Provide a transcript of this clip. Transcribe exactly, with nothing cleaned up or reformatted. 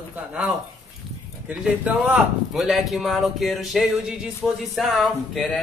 Do canal. Aquele jeitão, ó. Moleque maloqueiro cheio de disposição. Querendo.